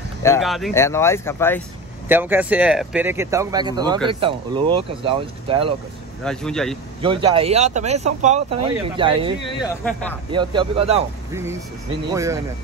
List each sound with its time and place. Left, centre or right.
0.4 s speech: centre
2.0 s speech: centre
6.2 s speech: centre
7.0 s speech: centre
9.6 s speech: centre
10.3 s speech: centre
12.1 s speech: centre